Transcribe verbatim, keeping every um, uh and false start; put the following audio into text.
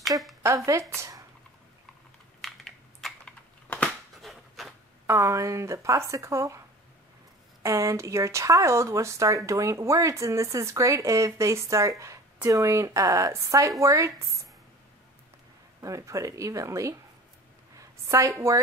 Strip of it on the popsicle, and your child will start doing words. And this is great if they start doing uh, sight words. Let me put it evenly. Sight words.